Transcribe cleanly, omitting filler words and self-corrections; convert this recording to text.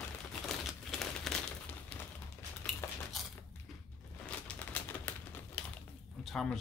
Timer's